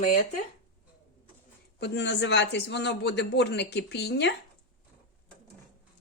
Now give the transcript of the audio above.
Мити. Буде називатись, воно буде бурне кипіння.